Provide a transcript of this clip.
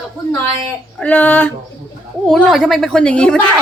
กับคุณหน่อย เลยโอ้โหหน่อยทำไมเป็นคนอย่างนี้วะเนี่ย